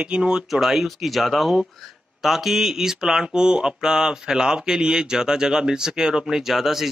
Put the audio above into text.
लेकिन वो चौड़ाई उसकी ज़्यादा हो, ताकि इस प्लांट को अपना फैलाव के लिए ज़्यादा जगह मिल सके और अपने ज़्यादा से।